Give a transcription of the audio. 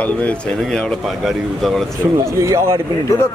छैन कि यहाँबाट गाडी उताबाट। सुन्नु, यो अगाडि पनि।